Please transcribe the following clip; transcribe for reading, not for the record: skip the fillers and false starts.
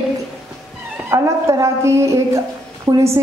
अलग तरह की एक पुलिसिंग।